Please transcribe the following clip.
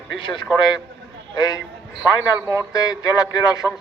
বিশেষ করে এই ফাইনাল মুহূর্তে জেলা ক্রীড়া সংস্থা।